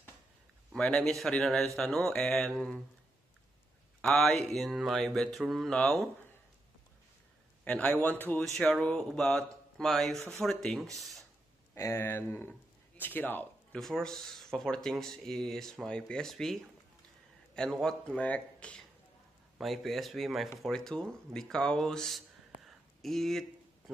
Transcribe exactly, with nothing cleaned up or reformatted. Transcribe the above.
My name is Ferdinand Aristano and I in my bedroom now, and I want to share about my favorite things and check it out. The first favorite things is my P S P, and what make my P S P my favorite too, because it